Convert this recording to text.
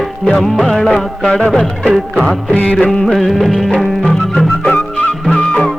ഞമ്മളാ കടവത്ത് കാത്തിരുന്ന്.